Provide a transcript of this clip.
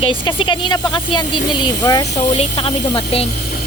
Guys, kasi kanina pa kasi yan dineliver, so late na kami dumating.